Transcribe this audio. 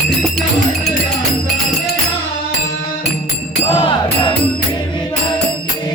विद्यालया सागरा.